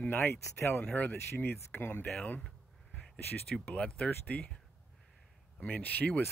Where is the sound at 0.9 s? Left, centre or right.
Left.